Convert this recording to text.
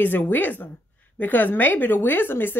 Is it wisdom? Because maybe the wisdom is